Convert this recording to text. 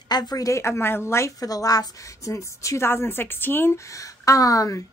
Every day of my life for the last, since 2016.